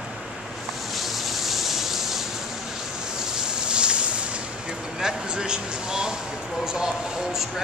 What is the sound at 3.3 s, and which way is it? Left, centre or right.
Boat, centre.